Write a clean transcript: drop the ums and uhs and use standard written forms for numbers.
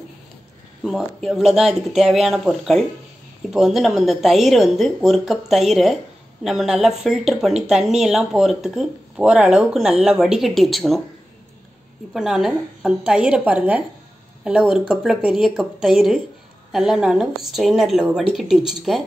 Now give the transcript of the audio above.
எவ்வளோதான் இதுக்கு தேவையான பொருட்கள். இப்போ வந்து நம்ம இந்த தயிர் வந்து ஒரு கப் தயிரை நம்ம நல்லா ஃபில்ட்ரு பண்ணி தண்ணியெல்லாம் போகிற அளவுக்கு நல்லா வடிகட்டி வச்சுக்கணும். இப்போ நான் அந்த தயிரை பாருங்கள், நல்லா ஒரு கப்பில் பெரிய கப் தயிர் நல்லா நான் ஸ்ட்ரெயினரில் வடிகட்டி வச்சுருக்கேன்.